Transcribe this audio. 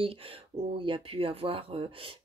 où il y a pu avoir